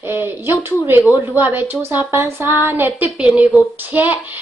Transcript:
ရုပ်ထုတွေကိုလူကပဲစူးစမ်းပန်းစားနဲ့သစ်ပင်တွေကိုဖျက်။